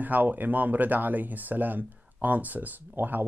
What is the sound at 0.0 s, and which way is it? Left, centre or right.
Speech, right.